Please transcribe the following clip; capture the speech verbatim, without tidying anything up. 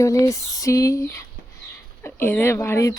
চলে এসছি এদের বাড়ি।